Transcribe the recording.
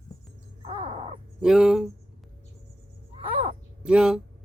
Yan. Yan.